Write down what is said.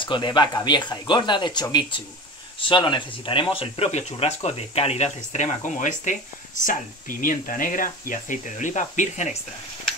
De vaca vieja y gorda de Txogitxu. Solo necesitaremos el propio churrasco de calidad extrema como este, sal, pimienta negra y aceite de oliva virgen extra.